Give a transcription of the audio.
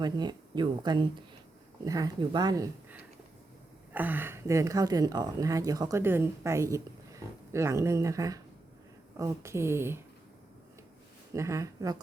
วันนี้อยู่กัน นะคะอยู่บ้าน เดินเข้าเดินออกนะคะ เดี๋ยวเขาก็เดินไปอีก หลังหนึ่งนะคะ โอเค นะคะแล้ว